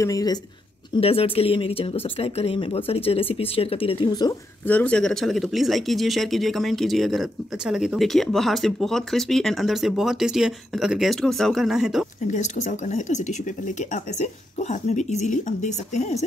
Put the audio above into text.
मेरी डेजर्ट्स के लिए मेरी चैनल को सब्सक्राइब करें। मैं बहुत सारी रेसिपीज शेयर करती रहती हूँ, सो ज़रूर से अगर अच्छा लगे तो प्लीज़ लाइक कीजिए, शेयर कीजिए, कमेंट कीजिए अगर अच्छा लगे तो। देखिए बाहर से बहुत क्रिस्पी एंड अंदर से बहुत टेस्टी है। अगर गेस्ट को सर्व करना है तो ऐसे टिश्यू पेपर लेके आप ऐसे को हाथ में भी ईजिली हम दे सकते हैं ऐसे।